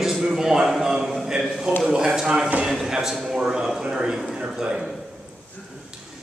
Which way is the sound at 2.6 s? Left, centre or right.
Centre.